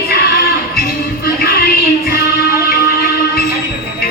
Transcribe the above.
खूप घाईचा.